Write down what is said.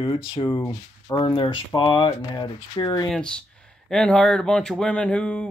Dudes who earned their spot and had experience, and hired a bunch of women who